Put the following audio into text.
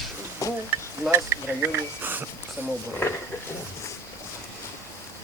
Був у нас в районі самооборони.